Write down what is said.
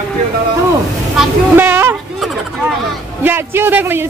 咩啊？日椒定你？